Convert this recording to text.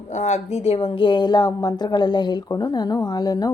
ಅಗ್ನಿದೇವಂಗೆ ಎಲ್ಲ ಮಂತ್ರಗಳೆಲ್ಲ ಹೇಳ್ಕೊಂಡು ನಾನು ಹಾಲನ್ನು.